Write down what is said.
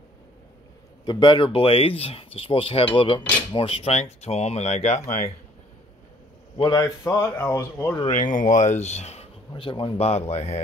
The better blades. They're supposed to have a little bit more strength to them, and I got my, what I thought I was ordering was, where's that one bottle I had?